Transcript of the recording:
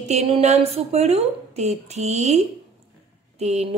તેનું નામ શું પડ્યું? તેથી તેનું.